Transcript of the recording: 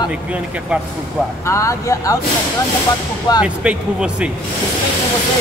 Mecânica 4x4. A Águia Automecânica 4x4. Respeito por vocês. Respeito por vocês.